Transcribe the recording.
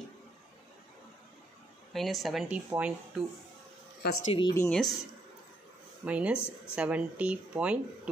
Minus 70.2. First reading is minus 70.2.